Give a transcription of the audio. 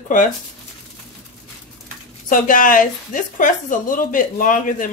Crust. So guys, this crust is a little bit longer than